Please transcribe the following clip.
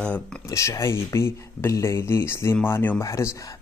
شعيبي، بالليلي، سليماني ومحرز.